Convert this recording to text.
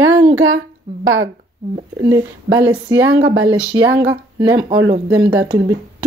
Bag, Balenciaga, name all of them. That will be.